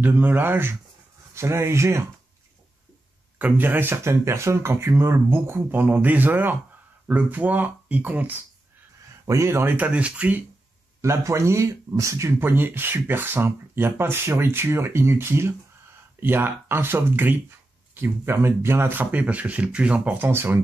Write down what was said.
De meulage, celle-là elle est légère. Comme diraient certaines personnes, quand tu meules beaucoup pendant des heures, le poids, il compte. Vous voyez, dans l'état d'esprit, la poignée, c'est une poignée super simple. Il n'y a pas de fioriture inutile. Il y a un soft grip qui vous permet de bien l'attraper parce que c'est le plus important sur une